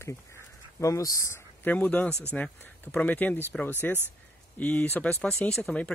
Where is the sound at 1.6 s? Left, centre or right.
Centre.